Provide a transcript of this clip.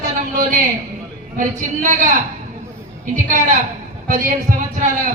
తనంలోనే మరి చిన్నగా ఇంటికాడ 15 సంవత్సరాల.